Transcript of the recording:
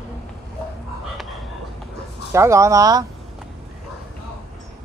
Chở rồi mà.